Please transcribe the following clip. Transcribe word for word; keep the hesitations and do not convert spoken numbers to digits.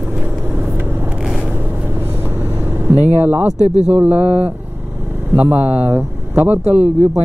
நீங்கள் லாஸ்ட் எபிசோடில் நம்ம கவர்க்கல் வியூ பாயிண்ட்.